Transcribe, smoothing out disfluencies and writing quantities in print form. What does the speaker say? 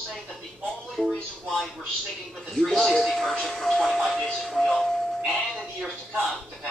Say that the only reason why we're sticking with the 360 version for 25 Days of Wheel and in the years to come, depending